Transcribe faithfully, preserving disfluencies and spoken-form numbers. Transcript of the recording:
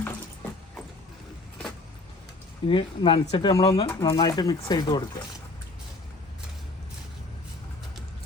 ഇനി നനച്ചിട്ട് നമ്മളൊന്ന് നന്നായിട്ട് മിക്സ് ചെയ്ത് കൊടുക്കുക.